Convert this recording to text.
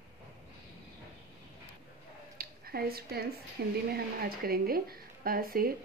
Hi students, Hindi में हम आज करेंगे अ से।